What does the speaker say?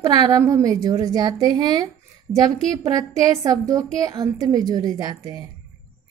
प्रारंभ में जोड़े जाते हैं, जबकि प्रत्यय शब्दों के अंत में जोड़े जाते हैं।